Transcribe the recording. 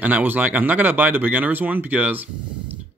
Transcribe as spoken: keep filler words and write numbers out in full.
And I was like, I'm not gonna buy the beginners one because